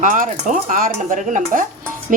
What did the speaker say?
ஆறட்டும். ஆறின பிறகு நம்ம.